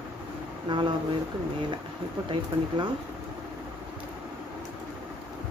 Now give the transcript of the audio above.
நாலாவது ஒயருக்கு மேலே. இப்போ டைட் பண்ணிக்கலாம்.